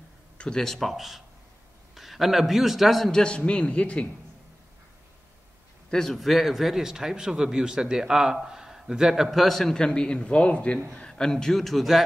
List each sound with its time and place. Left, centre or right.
0.4 s speech: centre
0.7 s a man's voice: centre
3.1 s a man's voice: centre
5.9 s a man's voice: centre
6.1 s speech: centre
9.8 s a man's voice: centre